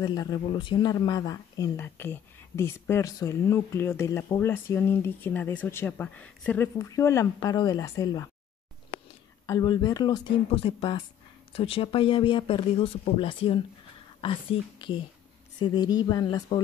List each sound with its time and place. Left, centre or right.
0.0 s speech: centre
9.5 s speech: centre